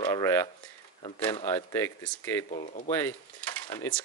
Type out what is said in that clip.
Area, and then I take this cable away, and it's